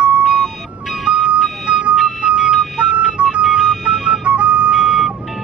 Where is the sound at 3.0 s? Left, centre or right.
Right.